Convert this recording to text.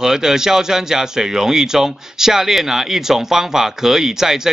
和的硝酸钾水溶液中，下列哪一种方法可以再增？